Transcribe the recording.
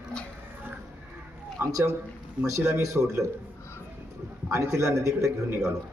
आमच्या म्हशीला मी सोडलं आणि तिला नदीकडे घेऊन निघालो.